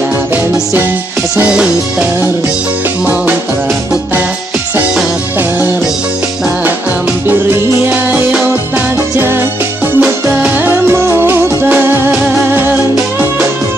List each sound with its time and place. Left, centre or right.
1.5 s music: centre
7.9 s music: right
9.9 s music: right